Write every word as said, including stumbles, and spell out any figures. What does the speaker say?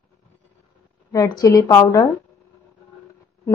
red chilli powder.